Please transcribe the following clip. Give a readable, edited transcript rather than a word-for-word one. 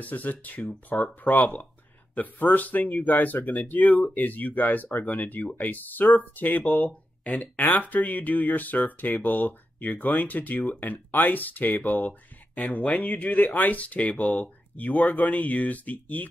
This is a two-part problem. The first thing you guys are going to do is you guys are going to do a surf table, and after you do your surf table, you're going to do an ice table. And when you do the ice table, you are going to use the